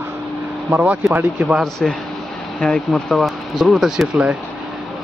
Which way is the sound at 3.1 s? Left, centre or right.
Centre.